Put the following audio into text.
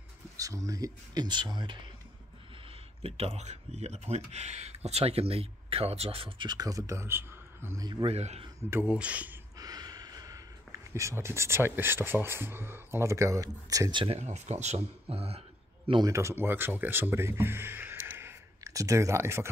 It's on the inside. A bit dark, but you get the point. I've taken the cards off, I've just covered those. And the rear doors, decided to take this stuff off. I'll have a go at tinting it. I've got some. Normally doesn't work, so I'll get somebody to do that if I